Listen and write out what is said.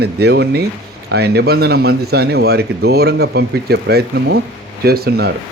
దేవుణ్ణి, ఆయన నిబంధన మందిసాన్ని వారికి దూరంగా పంపించే ప్రయత్నము చేస్తున్నారు.